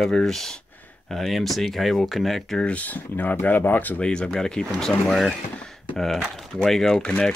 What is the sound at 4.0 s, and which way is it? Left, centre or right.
Speech, left.